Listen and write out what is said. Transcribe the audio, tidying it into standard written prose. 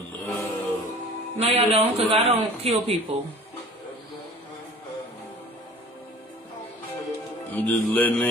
No, y'all don't, because I don't kill people. I'm just letting